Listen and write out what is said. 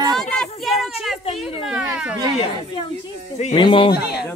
Nacieron en la misma. Mimo.